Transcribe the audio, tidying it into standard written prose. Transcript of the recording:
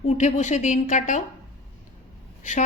উঠে বসে দিন কাটাও।